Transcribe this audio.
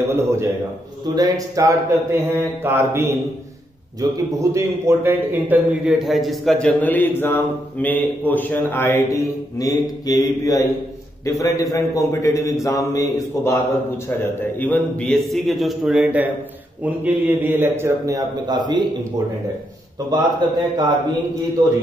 हो जाएगा। Student start करते हैं कार्बीन, जो कि बहुत ही इंपॉर्टेंट इंटरमीडिएट है, जिसका जनरली एग्जाम में question IIT, NEET, KVPY, different different competitive exam में इसको बार बार पूछा जाता है। इवन बीएससी के जो स्टूडेंट हैं उनके लिए भी ये लेक्चर अपने आप में काफी इंपॉर्टेंट है। तो बात करते हैं कार्बीन की। तो